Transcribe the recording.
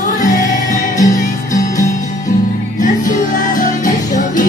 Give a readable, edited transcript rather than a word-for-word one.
Es la ciudad donde yo vivo.